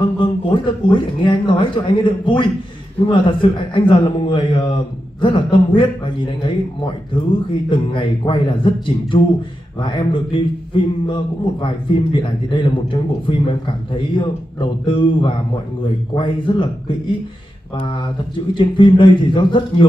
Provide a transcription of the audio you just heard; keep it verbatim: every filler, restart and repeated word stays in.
Vâng vâng, cuối tới cuối để nghe anh nói cho anh ấy được vui. Nhưng mà thật sự anh, anh Dần là một người uh, rất là tâm huyết và nhìn anh ấy mọi thứ khi từng ngày quay là rất chỉnh chu. Và em được đi phim uh, cũng một vài phim điện ảnh thì đây là một trong những bộ phim mà em cảm thấy uh, đầu tư và mọi người quay rất là kỹ. Và thật sự trên phim đây thì có rất nhiều.